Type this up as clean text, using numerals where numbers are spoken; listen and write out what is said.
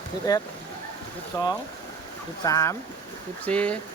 11 12 13 14.